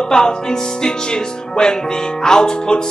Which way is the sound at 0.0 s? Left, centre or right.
Centre.